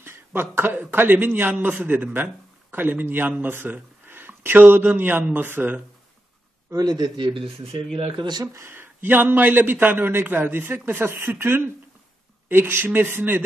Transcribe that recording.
Bak kalemin yanması dedim ben. Kalemin yanması, kağıdın yanması. Öyle de diyebilirsin sevgili arkadaşım. Yanmayla bir tane örnek verdiysek mesela sütün ekşimesine de.